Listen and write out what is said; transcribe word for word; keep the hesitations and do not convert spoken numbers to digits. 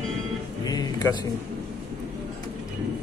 Y casi.